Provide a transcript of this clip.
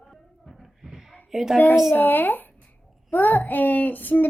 Evet arkadaşlar. Böyle. Bu şimdi.